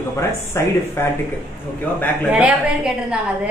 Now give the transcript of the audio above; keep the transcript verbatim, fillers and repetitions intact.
அப்புறம் சைடு ஃபேட்டுக்கு, ஓகேவா? பேக்ல நிறைய பேர் கேட்டிருந்தாங்க அது.